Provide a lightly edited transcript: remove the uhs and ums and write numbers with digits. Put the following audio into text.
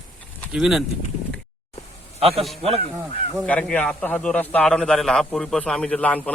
ही विनंती. आकाश, बोला की. कारण की आता हा जो रस्ता अडवण्यात आलेला, हा पूर्वीपासून आम्ही जे लहानपण.